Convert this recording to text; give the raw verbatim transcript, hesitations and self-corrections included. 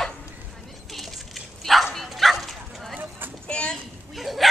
Feet, feet, feet, feet. Good. Ten.